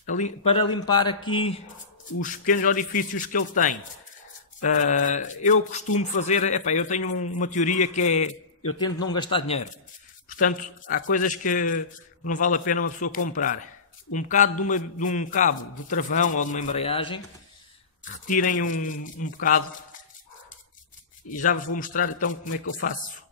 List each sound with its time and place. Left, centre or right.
0.0 s a man's voice: centre
7.1 s a man's voice: left
7.3 s a man's voice: centre
21.3 s a man's voice: centre